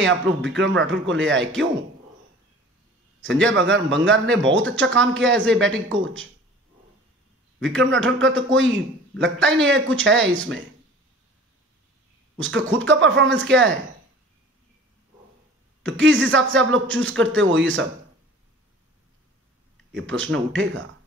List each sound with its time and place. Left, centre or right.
0.0 s speech: right
3.4 s speech: right
7.9 s speech: right
12.4 s speech: right
15.8 s speech: right
19.9 s speech: right